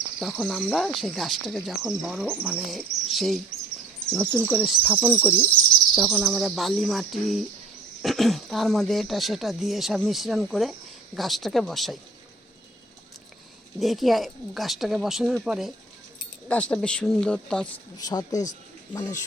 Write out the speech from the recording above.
তখন আমরা সেই গাছটাকে যখন বড় মানে সেই নতুন করে স্থাপন করি, তখন আমরা বালি মাটি তার মধ্যে এটা সেটা দিয়ে সব মিশ্রণ করে গাছটাকে বসাই। দিয়ে কি হয়, গাছটাকে বসানোর পরে গাছটা বেশ সুন্দর সতেজ মানে।